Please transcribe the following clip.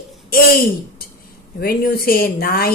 8. When you say 9,